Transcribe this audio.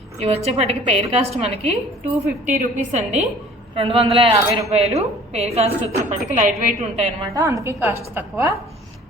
ఇవి వచ్చేపటికి pair cost మనకి 250 rupees అండి. 250 రూపాయలు పెయిర్ కాస్ట్ వచ్చేపటికి. లైట్ వెయిట్ ఉంటాయి అనమాట, అందుకే కాస్ట్ తక్కువ.